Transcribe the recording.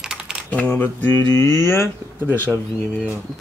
Uma bateria. Cadê a chavinha, meu?